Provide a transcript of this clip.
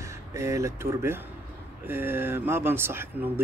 للتربة. ما بنصح إنه نضيف.